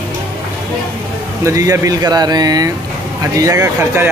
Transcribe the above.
तो जीजा बिल करा रहे हैं। जीजा का खर्चा।